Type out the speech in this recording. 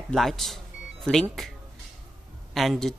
Light, Flink, and